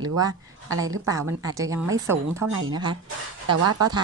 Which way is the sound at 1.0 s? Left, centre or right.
Centre.